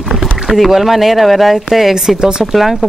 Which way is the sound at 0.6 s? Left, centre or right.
Centre.